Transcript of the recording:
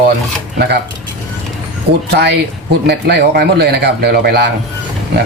อนนะครับ ขูดทรายขูดเม็ดไล่ออกไปหมดเลยนะครับเดี๋ยวเราไปล้างนะ